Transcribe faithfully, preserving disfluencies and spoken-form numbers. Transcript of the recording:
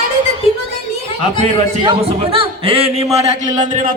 ತಿನ್ನೋದೇ ನೀ ಹೆಂಗ್ ಅಪ್ಪಿ ರೊಚ್ಚಿಗೆ ಎಬ್ಬಸು. ಏ, ನೀ ಮಾಡಿ ಹಾಕ್ಲಿಲ್ಲ ಅಂದ್ರೆ ನಾ.